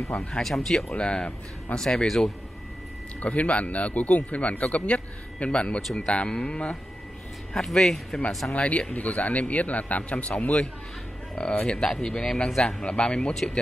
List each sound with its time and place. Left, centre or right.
0.1 s speech: left
0.4 s speech: centre
3.2 s speech: left; by 8.5 s centre
8.5 s speech: left